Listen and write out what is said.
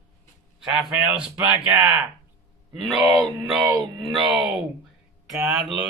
Rafael Spaca. No, no, no. Carlos.